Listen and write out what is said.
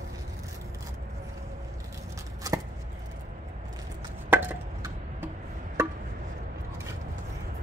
(no speech)